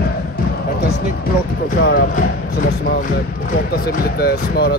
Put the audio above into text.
Efter en snygg block från Klara så måste man brotta sig med lite smörad.